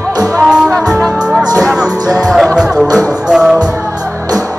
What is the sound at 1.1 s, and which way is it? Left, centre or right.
Music, centre.